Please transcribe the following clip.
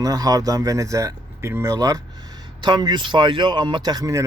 Hardan və necə bilmək olar? Tam 100% yox, amma təxmin.